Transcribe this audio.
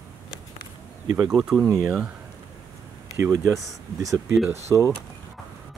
If I go too near, he will just disappear. So